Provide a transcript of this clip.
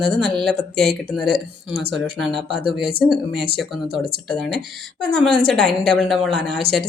നല്ല വൃത്തിയായി കിട്ടുന്നൊരു സൊല്യൂഷനാണ്. അപ്പോൾ അത് ഉപയോഗിച്ച് മേശയൊക്കെ ഒന്ന് തുടച്ചിട്ടതാണ്. അപ്പോൾ നമ്മളെന്ന് വെച്ചാൽ ഡൈനിങ് ടേബിളിന്റെ മുകളിൽ അനാവശ്യമായിട്ട്.